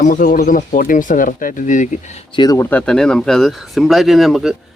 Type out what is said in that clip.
നമുക്ക് കൊടുക്കുന്ന പോട്ടി മിക്സ് കറക്റ്റായിട്ട് രീതിക്ക് ചെയ്ത് കൊടുത്താൽ തന്നെ നമുക്കത് സിമ്പിളായിട്ട് തന്നെ നമുക്ക്.